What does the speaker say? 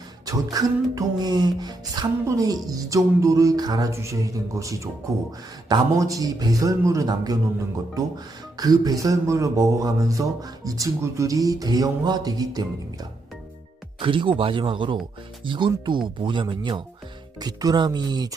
저 큰 통의 3분의 2 정도를 갈아주시는 것이 좋고, 나머지 배설물을 남겨놓는 것도 그 배설물을 먹어가면서 이 친구들이 대형화되기 때문입니다. 그리고 마지막으로 이건 또 뭐냐면요, 귀뚜라미.